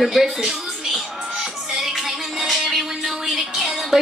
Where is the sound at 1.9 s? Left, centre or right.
Centre.